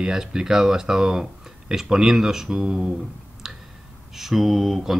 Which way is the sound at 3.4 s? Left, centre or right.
Centre.